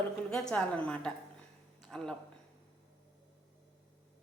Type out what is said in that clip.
పలుకులుగా చాలన్నమాట అల్లం.